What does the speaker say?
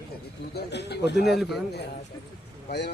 పొద్దున్నే వెళ్ళిపోయాను.